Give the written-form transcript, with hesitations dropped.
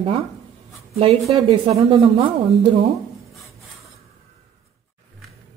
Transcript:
லைட்டாக இப்படி சரண்டனம்னா வந்துடும்.